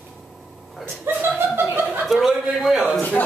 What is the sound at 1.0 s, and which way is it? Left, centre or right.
Chuckle, right.